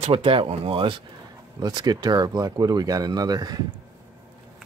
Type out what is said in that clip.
That's what that one was. Let's get to our Black Widow. We got another.